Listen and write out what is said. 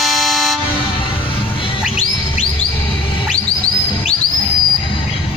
(no speech)